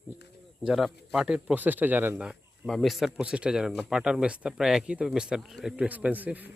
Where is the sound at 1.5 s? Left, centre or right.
Right.